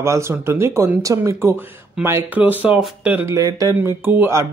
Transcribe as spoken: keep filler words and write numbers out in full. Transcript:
రావాల్సి ఉంటుంది. కొంచెం మీకు మైక్రోసాఫ్ట్ రిలేటెడ్ మీకు.